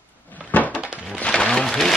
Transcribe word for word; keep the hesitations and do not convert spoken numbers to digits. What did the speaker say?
It's brown paper.